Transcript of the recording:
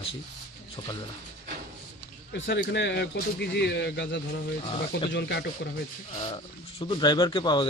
আসি সকালবেলা। স্যার, এখানে কত কেজি গাঁজা ধরা হয়েছে বা কতজনকে আটক করা হয়েছে? শুধু ড্রাইভারকে পাওয়া।